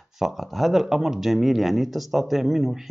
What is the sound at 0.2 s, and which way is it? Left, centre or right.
Speech, centre.